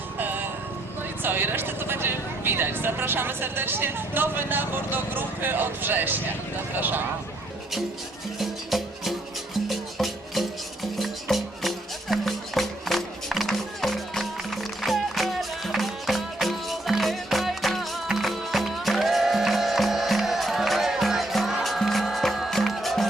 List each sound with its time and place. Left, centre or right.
1.2 s speech: right
8.4 s music: centre